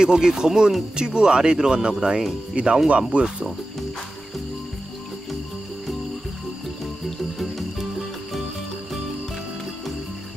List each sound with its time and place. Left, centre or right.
0.0 s speech: centre
7.3 s music: centre